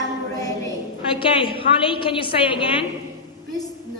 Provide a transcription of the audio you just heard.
Ready. Okay, Holly, can you say again? Business.